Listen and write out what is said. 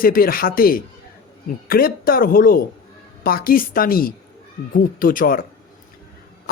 এর হাতে গ্রেপ্তার হলো পাকিস্তানি গুপ্তচর।